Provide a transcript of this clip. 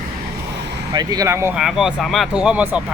ใครที่กำลังมองหาก็สามารถโทรเข้ามาสอบถาม